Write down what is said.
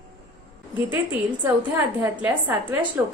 गीतेतील चौथ्या अध्यायातल्या सातव्या श्लोकात.